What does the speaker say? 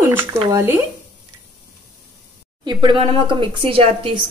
ఉంచుకోవాలి. ఇప్పుడు మనం ఒక మిక్సీ జార్.